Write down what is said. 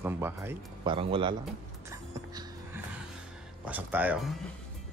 Ng bahay, parang wala lang. Pasok tayo.